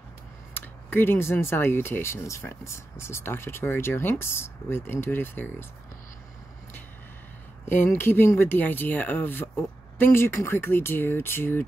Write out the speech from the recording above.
Greetings and salutations, friends. This is Dr. Tori Jo Hinkes with Intuitive Theories. In keeping with the idea of things you can quickly do to